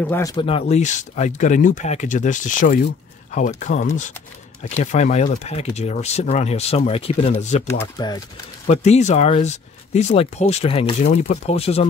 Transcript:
Last but not least, I got a new package of this to show you how it comes. I can't find my other package. They're sitting around here somewhere. I keep it in a Ziploc bag. What these are is, these are like poster hangers. You know when you put posters on